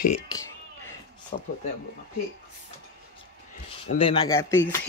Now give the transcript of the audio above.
Pick. So put that with my picks. And then I got these.